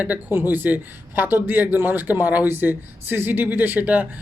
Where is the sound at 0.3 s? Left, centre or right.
Right.